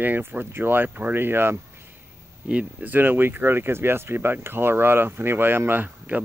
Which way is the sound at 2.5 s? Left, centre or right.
Centre.